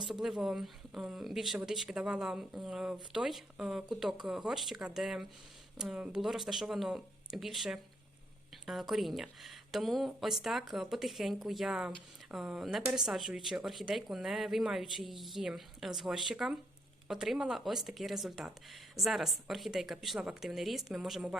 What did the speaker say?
Особливо більше водички давала в той куток горщика, де було розташовано більше коріння. Тому ось так потихеньку я, не пересаджуючи орхідейку, не виймаючи її з горщика, отримала ось такий результат. Зараз орхідейка пішла в активний ріст, ми можемо